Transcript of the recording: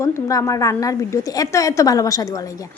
তোমরা আমার রান্নার ভিডিওতে এত এত ভালোবাসা দেওয়া লাগিয়া।